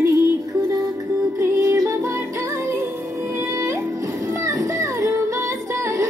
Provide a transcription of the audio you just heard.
నీకు నాకు ప్రేమ పాఠాలే మాస్టారు మాస్టారు.